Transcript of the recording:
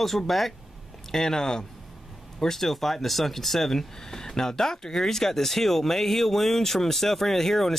Folks, we're back, and we're still fighting the Sunken Seven. Now, Doctor here, he's got this heal. May heal wounds from himself or any hero in the